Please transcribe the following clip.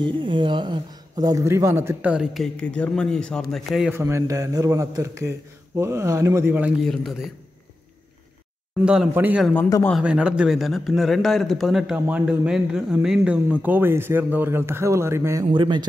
அதாவது விரிவான திட்ட அறிக்கைக்கு ஜெர்மனியை சார்ந்த KFM என்ற நிறுவனத்திற்கு அனுமதி வழங்கியிருந்தது. இருந்தாலும் பணிகள் மந்தமாகவே நடந்து வந்தன. பின்னர் 2018ஆம் ஆண்டில் மீண்டும் கோவையை சேர்ந்தவர்கள் தகவல் உரிமை.